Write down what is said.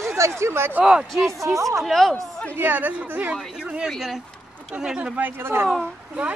Exercise too much. Oh, jeez, he's close. Yeah, that's what this one here is gonna bite you. Look at him.